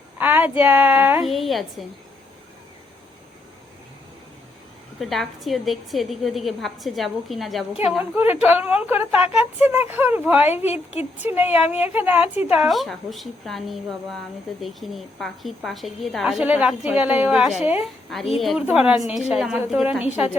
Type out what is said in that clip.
আজা। তাকিয়েই আছে। ওকে ডাকছি, ও দেখছে এদিকে ওদিকে, ভাবছে যাবো কিনা যাবো কিনা। কেমন করে টলমল করে তাকাচ্ছে দেখো, ওর ভয় ভীত কিচ্ছু নেই, আমি এখানে আছি তাও। সাহসী প্রাণী বাবা, আমি তো দেখিনি। পাখির পাশে গিয়ে দাঁড়ালে আসলে পাখি ভয়তে রাত্রিবেলায় ও উড়ে যায়। আসে আর এ একদম ইঁদুর ধরার নেশায়, যেহেতু still আমার দিকে ওরা তাকিয়ে।